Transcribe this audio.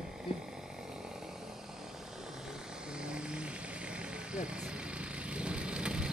Jetzt.